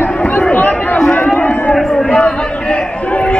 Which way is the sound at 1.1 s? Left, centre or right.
Left.